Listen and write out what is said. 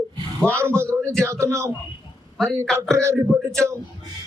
వారం 10 రోజులు చేస్తున్నాం. మరి కలెక్టర్ గారు రిపోర్ట్ ఇచ్చాం.